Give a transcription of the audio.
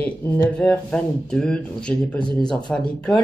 9h22, donc j'ai déposé les enfants à l'école.